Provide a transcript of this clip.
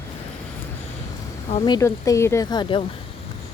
อ๋อมีดนตรีด้วยค่ะ เดี๋ยว